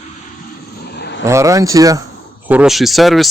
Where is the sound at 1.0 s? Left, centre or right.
Left.